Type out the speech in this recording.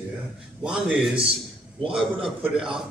One is, why would I put it up?